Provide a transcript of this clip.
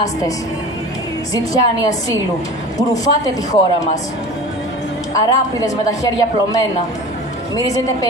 Μετανάστες, ζητιάνοι ασύλου, που ρουφάτε τη χώρα μας. Αράπηδες με τα χέρια απλωμένα, μυρίζετε.